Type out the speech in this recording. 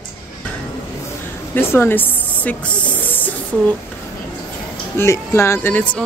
This one is 6 foot lit plant and it's